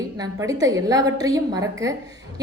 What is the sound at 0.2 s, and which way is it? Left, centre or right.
A woman's voice, centre.